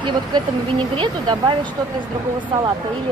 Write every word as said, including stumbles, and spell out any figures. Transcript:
И вот к этому винегрету добавить что-то из другого салата. Или